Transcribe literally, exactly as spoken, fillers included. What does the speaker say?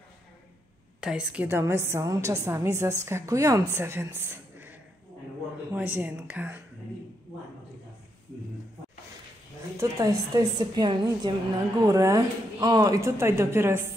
Tajskie domy są czasami zaskakujące, więc łazienka. Tutaj z tej sypialni idziemy na górę. O, i tutaj dopiero jest.